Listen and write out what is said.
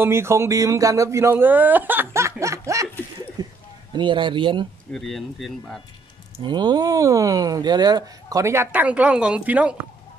มีของดีเหมือนกันครับพี่น้องเออ อันนี้อะไรเหรียญ เหรียญบาท เดี๋ยวขออนุญาตตั้งกล้องก่อนพี่น้อง